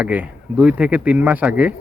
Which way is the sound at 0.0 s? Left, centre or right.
Centre.